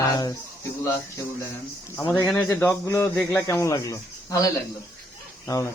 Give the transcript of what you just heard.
আর যেগুলো আছে সেগুলো দেখান। আমাদের এখানে যে ডগগুলো দেখলা কেমন লাগলো? ভালোই লাগলো। ভালো।